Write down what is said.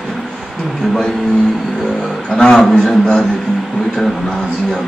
کہ بھائی، کنا ویژن دادے کہ کوئٹہ نا زی آ۔